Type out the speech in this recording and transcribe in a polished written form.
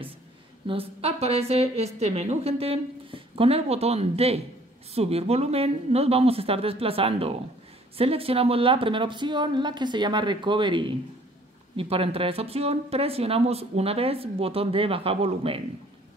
Nos aparece este menú, gente. Con el botón de subir volumen nos vamos a estar desplazando. Seleccionamos la primera opción, la que se llama Recovery. Y para entrar a esa opción presionamos una vez botón de bajar volumen.